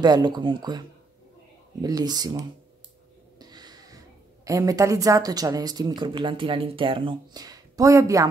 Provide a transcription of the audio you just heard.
Bello comunque, bellissimo. È metallizzato e c'ha questi micro brillantini all'interno. Poi abbiamo